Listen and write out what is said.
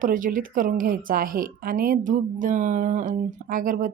प्रज्वलित करून घ्यायचा आहे आणि धूप अगरबत्ती.